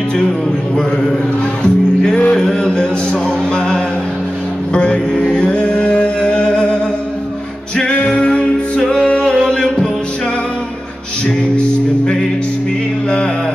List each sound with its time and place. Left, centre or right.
1.6 s music: left